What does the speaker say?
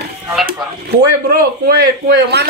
Ngelek, Bang. Kue bro, kue, kue mana?